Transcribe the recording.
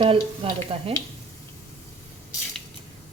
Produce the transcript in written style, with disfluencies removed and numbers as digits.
घालत आहे.